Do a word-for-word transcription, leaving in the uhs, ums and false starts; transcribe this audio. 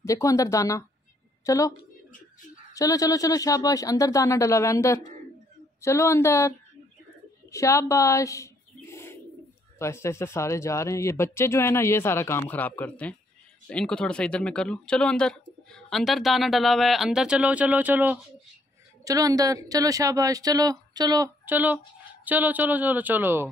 देखो अंदर दाना, चलो चलो चलो चलो, शाबाश, अंदर दाना डला हुआ है, अंदर चलो अंदर, शाबाश। तो ऐसे ऐसे सारे जा रहे हैं। ये बच्चे जो है ना ये सारा काम ख़राब करते हैं, तो इनको थोड़ा सा इधर मैं कर लूँ। चलो अंदर, अंदर दाना डला हुआ है, अंदर चलो चलो चलो चलो अंदर चलो, शाबाश, चलो चलो चलो चलो चलो चलो चलो।